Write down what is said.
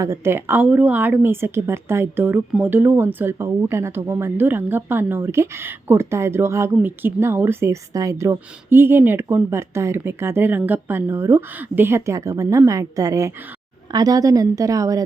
ಆಗುತ್ತೆ. ಅವರು ಆಡು ಮೇಯ್ಸೋಕ್ಕೆ ಬರ್ತಾ ಇದ್ದವರು ಮೊದಲು ಒಂದು ಸ್ವಲ್ಪ ಊಟನ ತೊಗೊಂಬಂದು ರಂಗಪ್ಪ ಅನ್ನೋರಿಗೆ ಕೊಡ್ತಾಯಿದ್ರು ಹಾಗೂ ಮಿಕ್ಕಿದ್ದನ್ನ ಅವರು ಸೇವಿಸ್ತಾಯಿದ್ರು. ಹೀಗೆ ನಡ್ಕೊಂಡು ಬರ್ತಾ ಇರಬೇಕಾದ್ರೆ ರಂಗಪ್ಪ ಅನ್ನೋರು ದೇಹತ್ಯಾಗವನ್ನು ಮಾಡ್ತಾರೆ. ಅದಾದ ನಂತರ ಅವರ.